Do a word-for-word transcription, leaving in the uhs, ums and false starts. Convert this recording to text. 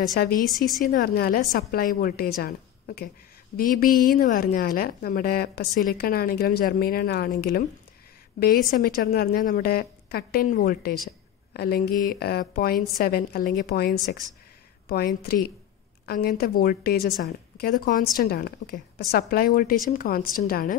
വെച്ചാൽ V C C എന്ന് പറഞ്ഞാൽ സപ്ലൈ വോൾട്ടേജ് ആണ്. Okay, V B E എന്ന് പറഞ്ഞാൽ നമ്മുടെ ഇപ്പോൾ സിലിക്കൺ ആണെങ്കിലും ജെർമേനിയം ആണെങ്കിലും ബേസ് എമിറ്റർ എന്ന് പറഞ്ഞാൽ നമ്മുടെ cut in voltage അല്ലെങ്കിൽ പോയിൻറ്റ് സെവൻ അല്ലെങ്കിൽ point six point three അങ്ങനത്തെ വോൾട്ടേജസ് ആണ്. ഓക്കെ, അത് കോൺസ്റ്റൻ്റ് ആണ്. ഓക്കെ, അപ്പോൾ സപ്ലൈ വോൾട്ടേജും കോൺസ്റ്റൻ്റ് ആണ്.